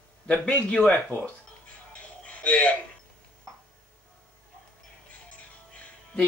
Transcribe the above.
The big UFOs. Them. The